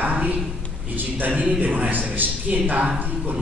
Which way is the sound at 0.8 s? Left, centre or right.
Right.